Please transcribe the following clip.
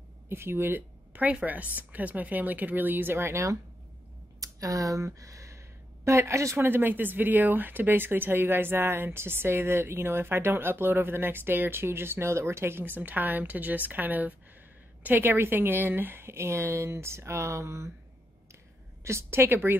If you would pray for us, because my family could really use it right now. But I just wanted to make this video to basically tell you guys that and to say that, you know, if I don't upload over the next day or two, just know that we're taking some time to just kind of take everything in and just take a breather.